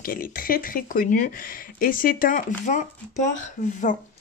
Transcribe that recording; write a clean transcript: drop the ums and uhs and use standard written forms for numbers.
Elle est très très connue et c'est un 20 par 20.